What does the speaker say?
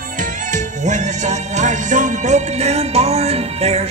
When the sun rises on the broken down barn, there's